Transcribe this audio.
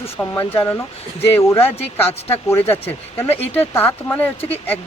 সম্মান জানানো যে ওরা যে কাজটা করে যাচ্ছেন, কেন এটা তাঁত মানে হচ্ছে কি।